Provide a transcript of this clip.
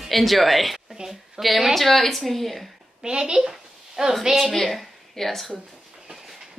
Enjoy. Oké. Oké, moet je wel iets meer hier. Ben jij die? Oh, ben jij die? Meer. Ja, is goed.